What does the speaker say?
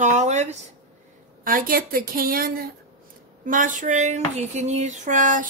Olives. I get the canned mushrooms. You can use fresh.